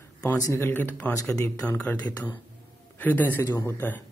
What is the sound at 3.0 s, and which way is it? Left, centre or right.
Speech, left.